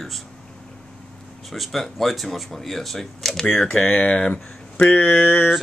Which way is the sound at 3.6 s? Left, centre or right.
Left.